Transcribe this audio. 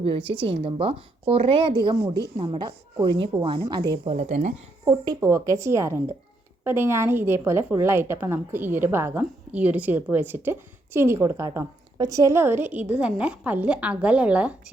ഉപയോഗിച്ച് ചീന്തുമ്പോൾ കുറേ അധികം മുടി നമ്മുടെ കൊഴിഞ്ഞു പോകാനും അതേപോലെ തന്നെ പൊട്ടിപ്പോവുകയൊക്കെ ചെയ്യാറുണ്ട്. അപ്പോൾ അത് ഞാൻ ഇതേപോലെ ഫുള്ളായിട്ട് അപ്പോൾ നമുക്ക് ഈ ഒരു ഭാഗം ഈ ഒരു ചീർപ്പ് വെച്ചിട്ട് ചീന്തി കൊടുക്കാം കേട്ടോ. അപ്പോൾ ചിലവർ ഇത് തന്നെ പല്ല് അകലുള്ള.